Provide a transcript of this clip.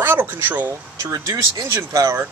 Throttle control to reduce engine power.